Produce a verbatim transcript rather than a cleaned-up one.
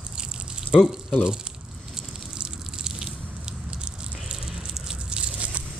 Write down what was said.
Oh, hello.